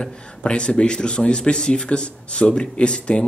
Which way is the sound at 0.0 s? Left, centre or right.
Left.